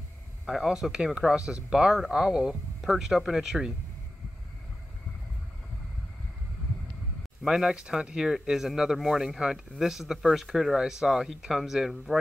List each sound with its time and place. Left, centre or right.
0.5 s speech: centre
7.4 s speech: centre